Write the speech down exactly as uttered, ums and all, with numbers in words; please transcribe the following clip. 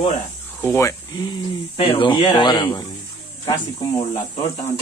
Cora. Jue. Pero viera ahí, casi como la torta.